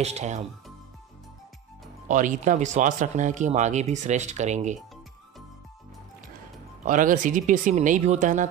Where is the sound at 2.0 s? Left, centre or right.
Right.